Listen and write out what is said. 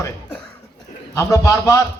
আমরা বারবার।